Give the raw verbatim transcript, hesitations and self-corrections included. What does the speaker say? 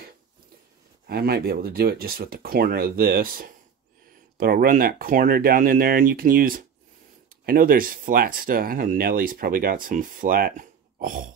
I might be able to do it just with the corner of this. But I'll run that corner down in there, and you can use, I know there's flat stuff. I know Nelly's probably got some flat. Oh,